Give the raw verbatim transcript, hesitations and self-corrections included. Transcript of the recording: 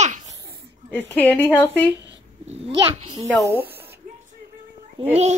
Is candy healthy? Yes. No. No.